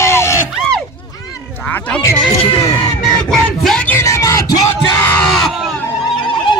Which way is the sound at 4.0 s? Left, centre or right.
Left.